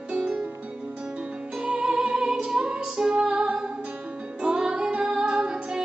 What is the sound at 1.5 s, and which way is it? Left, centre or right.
Music, centre.